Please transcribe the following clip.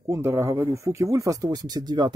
Кондора, говорю, Фокке Вульфа 189.